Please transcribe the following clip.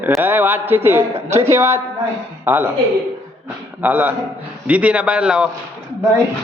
એ વાત ચીથી ચીથી વાત. હાલો હાલો, દીદીને બહાર લાવો. નહીં.